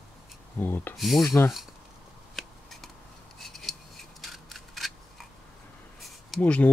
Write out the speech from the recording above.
Вот, можно